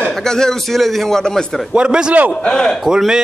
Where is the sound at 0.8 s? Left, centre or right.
Centre.